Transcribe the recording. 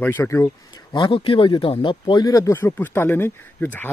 भइसक्यो। उहाँको के भइदियो त भन्दा पहिलो र दोस्रो पुस्ताले नै यो झार।